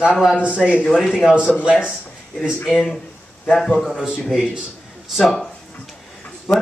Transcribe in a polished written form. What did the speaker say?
Not allowed to say or do anything else unless it is in that book on those two pages. So, let